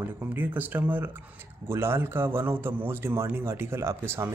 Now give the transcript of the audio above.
Dear customer, गुलाल का one of the most demanding article आपके सामने।